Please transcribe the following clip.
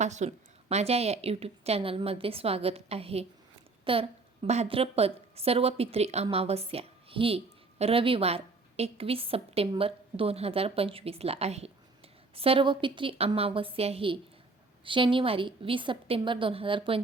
पासून माझ्या या यूट्यूब चॅनलमध्ये स्वागत आहे. तर भाद्रपद सर्व पितृ अमावस्या ही रविवार 21 सप्टेंबर 2025ला आहे. सर्व पितृ अमावस्या ही शनिवारी 20 सप्टेंबर 2025.